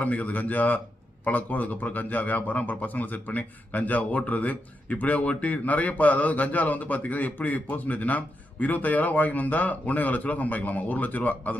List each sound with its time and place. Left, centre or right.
0.0 s a man's voice: left